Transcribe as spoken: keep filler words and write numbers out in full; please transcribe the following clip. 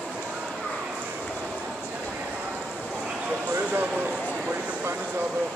The first elbow, where you can find his elbow.